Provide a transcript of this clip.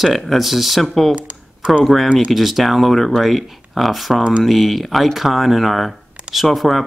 That's it. That's a simple program. You can just download it right from the icon in our software.